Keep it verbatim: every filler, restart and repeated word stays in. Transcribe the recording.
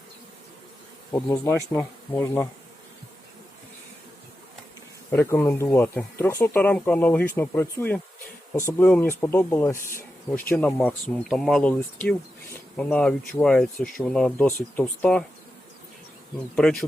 Однозначно можна рекомендувати. трьохсота рамка аналогічно працює. Особливо мені сподобалась вощина максимум. Там мало листків, вона відчувається, що вона досить товста. Ну,